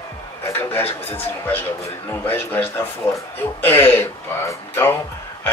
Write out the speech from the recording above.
Aquele gajo que você disse que não vai jogar com ele, não vai jogar, está fora. Eu, epa, então.